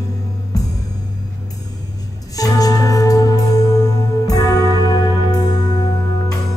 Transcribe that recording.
Je te cherche partout.